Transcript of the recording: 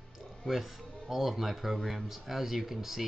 With all of my programs, as you can see.